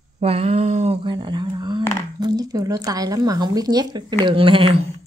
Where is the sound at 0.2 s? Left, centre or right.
Right.